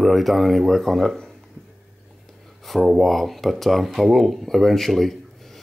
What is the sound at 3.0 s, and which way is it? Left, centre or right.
Speech, centre.